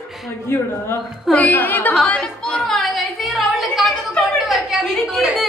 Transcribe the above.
ഇത് മനഃപൂർവ്വമാണ് guys. ഈ round കാക്കത് കൊണ്ടുവയ്ക്കാതെ.